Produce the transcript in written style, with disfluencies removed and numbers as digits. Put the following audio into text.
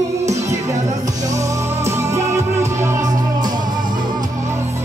Тебя до слез. Я люблю тебя до слез.